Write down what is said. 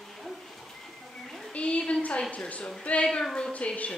Even tighter, so a bigger rotation.